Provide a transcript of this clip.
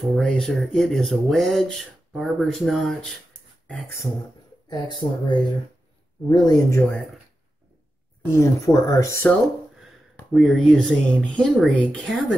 Razor. It is a wedge, barber's notch. Excellent, excellent razor. Really enjoy it. And for our soap, we are using Henry Cavendish.